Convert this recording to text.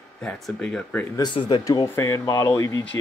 That's a big upgrade. And this is the dual fan model EVGA.